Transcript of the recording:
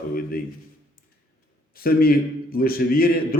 Заповідей. В самій лише вірі.